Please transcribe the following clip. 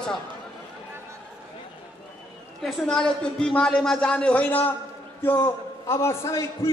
छ। त्यसो हुनाले त्यो बिमालेमा जाने होइन, त्यो अब सबै।